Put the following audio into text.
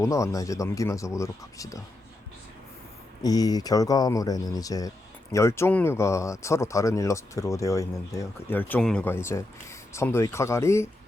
뭐 나왔나 이제 넘기면서 보도록 합시다. 이 결과물에는 이제 10종류가 서로 다른 일러스트로 되어 있는데요. 그 10종류가 이제 삼도이 카가리,